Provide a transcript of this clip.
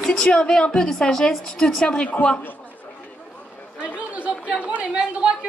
Si tu avais un peu de sagesse, tu te tiendrais quoi? Un jour, nous obtiendrons les mêmes droits que